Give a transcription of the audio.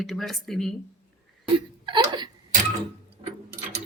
ಬಳಸ್ತೀನಿ.